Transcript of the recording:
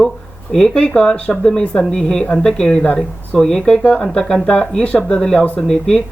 ಏಕೈಕ ಶಬ್ದ ಮೇ ಸಂಧಿ ಹೇ ಅಂತ ಕೇಳಿದ್ದಾರೆ. ಸೊ ಏಕೈಕ ಅಂತಕ್ಕಂಥ ಈ ಶಬ್ದದಲ್ಲಿ ಯಾವ ಸಂಧಿ ಐತಿ?